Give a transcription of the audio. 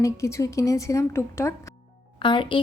অনেক কিছুই কিনেছিলাম টুকটাক। আর।